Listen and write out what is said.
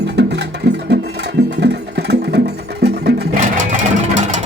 (no speech)